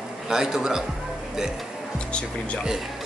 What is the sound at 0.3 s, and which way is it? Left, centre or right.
Speech, centre.